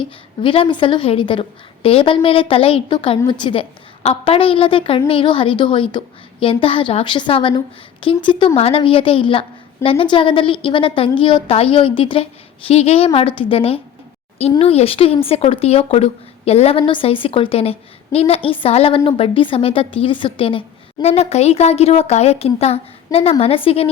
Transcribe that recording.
ವಿರಮಿಸಲು ಹೇಳಿದರು. ಟೇಬಲ್ ಮೇಲೆ ತಲೆ ಇಟ್ಟು ಕಣ್ಮುಚ್ಚಿದೆ. ಅಪ್ಪಣೆ ಇಲ್ಲದೆ ಕಣ್ಣೀರು ಹರಿದು ಹೋಯಿತು. ಎಂತಹ ರಾಕ್ಷಸ ಅವನು! ಕಿಂಚಿತ್ತೂ ಮಾನವೀಯತೆ ಇಲ್ಲ. ನನ್ನ ಜಾಗದಲ್ಲಿ ಇವನ ತಂಗಿಯೋ ತಾಯಿಯೋ ಇದ್ದಿದ್ರೆ ಹೀಗೆಯೇ ಮಾಡುತ್ತಿದ್ದೇನೆ? ಇನ್ನೂ ಎಷ್ಟು ಹಿಂಸೆ ಕೊಡ್ತೀಯೋ ಕೊಡು, ಎಲ್ಲವನ್ನೂ ಸಹಿಸಿಕೊಳ್ತೇನೆ. ನಿನ್ನ ಈ ಸಾಲವನ್ನು ಬಡ್ಡಿ ಸಮೇತ ತೀರಿಸುತ್ತೇನೆ. ನನ್ನ ಕೈಗಾಗಿರುವ ಗಾಯಕ್ಕಿಂತ ನನ್ನ ಮನಸ್ಸಿಗೆ.